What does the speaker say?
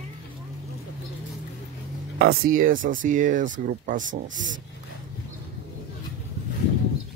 Así es, grupazos.